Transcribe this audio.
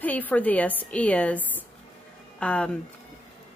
For this is